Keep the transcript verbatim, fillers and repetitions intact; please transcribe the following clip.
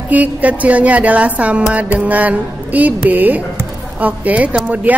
Q kecilnya adalah sama dengan I B. Oke, kemudian.